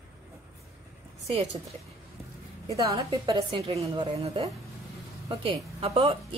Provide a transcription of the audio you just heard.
CH3. ഇതാണ് പിപ്പരസിൻ ring എന്ന് പറയുന്നത്. ഓക്കെ, അപ്പോൾ